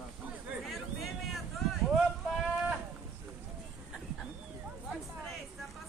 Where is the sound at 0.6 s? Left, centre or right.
Centre.